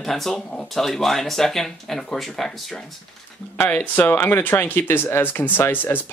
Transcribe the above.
Pencil, I'll tell you why in a second, and of course your pack of strings. Alright, so I'm going to try and keep this as concise as